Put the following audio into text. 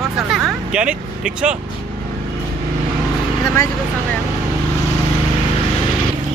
क्यानित ठिक छ? यता माइजूको सँगै।